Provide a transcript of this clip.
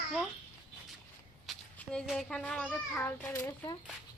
এই যে এখানে আমাদের থালটা রয়েছে।